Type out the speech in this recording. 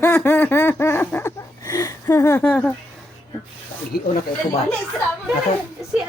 Ihion na kay ko ba? Si.